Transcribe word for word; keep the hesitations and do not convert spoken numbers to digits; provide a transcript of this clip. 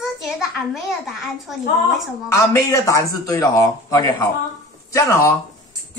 是觉得阿妹的答案错，你懂为什么吗？阿妹的答案是对的哦。OK，好，这样了哦。